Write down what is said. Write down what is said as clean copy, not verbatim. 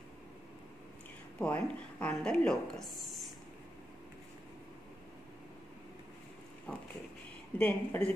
Point on the locus. Okay. Then what is the